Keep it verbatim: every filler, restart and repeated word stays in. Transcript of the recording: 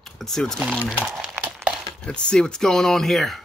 Let's see what's going on here. Let's see what's going on here.